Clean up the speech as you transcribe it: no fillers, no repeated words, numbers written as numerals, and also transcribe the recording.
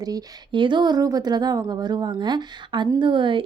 ஏதோ ஒரு ரூபத்தில் தான் அவங்க வருவாங்க. அந்த.